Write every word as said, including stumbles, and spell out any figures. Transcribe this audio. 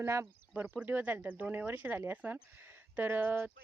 ना भरपूर दिवस झाले, तर दोन वर्ष झाले असन. तर.